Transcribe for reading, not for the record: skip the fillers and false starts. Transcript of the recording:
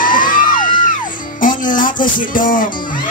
On laku si Dong.